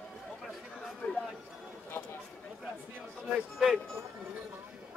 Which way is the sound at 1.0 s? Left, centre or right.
Left.